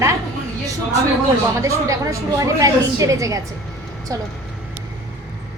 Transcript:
Shoot শুরু করবো। আমাদের শ্যুট এখনো শুরু হয়নি, প্রায় 3টে বেজে গেছে। চলো।